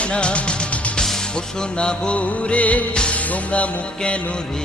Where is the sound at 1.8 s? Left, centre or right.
Centre.